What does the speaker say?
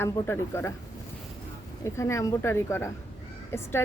Embroidery করা, এখানে embroidery করা। স্টাইল।